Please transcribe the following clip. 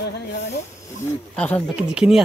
তাৰপিছত বাকী যিখিনি।